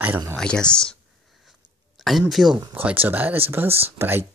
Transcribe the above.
I don't know, I guess I didn't feel quite so bad, I suppose, but I